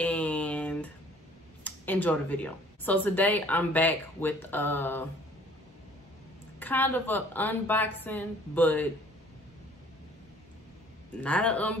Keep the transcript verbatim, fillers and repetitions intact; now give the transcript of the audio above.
And enjoy the video. So today I'm back with a kind of a unboxing, but not an unboxing.